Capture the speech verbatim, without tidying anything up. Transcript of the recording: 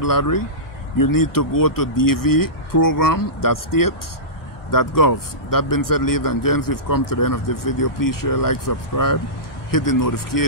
Lottery, you need to go to D V program dot state dot gov. That being said, ladies and gents, we've come to the end of this video. Please share, like, subscribe, hit the notification.